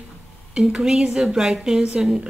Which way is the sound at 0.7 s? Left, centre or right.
Centre.